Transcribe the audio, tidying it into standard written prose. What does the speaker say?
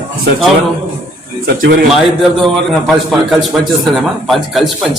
Sir, చివరి మా ఇద్దరితో కలిసి పనిచేస్తాడేమా, కలిసి పని.